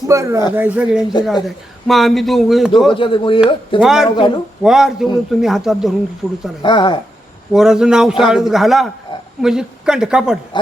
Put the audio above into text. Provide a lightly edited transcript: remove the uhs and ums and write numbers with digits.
बरं राध आहे, सगळ्यांची राध आहे. मग आम्ही दोघं येतो. दोघांच्या दोघं ये, त्याचं वार नाव घालू. वार तेवढं तुम्ही हातात धरून पुढे चालायचं. हा हा पोराचं नाव शाळेत घाला म्हणजे कंटका पडला.